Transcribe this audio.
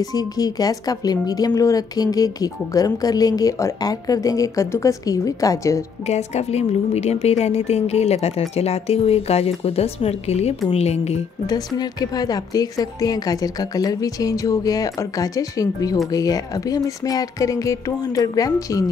देसी घी। गैस का flame medium low रखेंगे। घी को गर्म कर लेंगे और ऐड कर देंगे कद्दूकस की हुई गाजर। गैस का flame low medium पे रहने देंगे। लगातार चलाते हुए गाजर को 10 मिनट के लिए भून लेंगे। 10 मिनट के बाद आप देख सकते हैं गाजर का कलर भी चेंज हो गया है और गाजर श्रिंक भी हो गई है। अभी हम इसमें ऐड करेंगे 200 ग्राम चीनी।